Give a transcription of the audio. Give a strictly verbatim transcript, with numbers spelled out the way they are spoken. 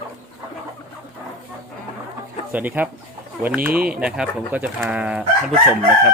สวัสดีครับ วันนี้นะครับผมก็จะพาท่านผู้ชมนะครับ